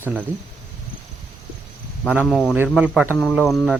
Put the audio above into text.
మనము నిర్మల్ పట్టణంలో ఉన్న.